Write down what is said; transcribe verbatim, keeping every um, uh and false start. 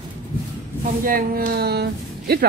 Không gian uh, ít rộng.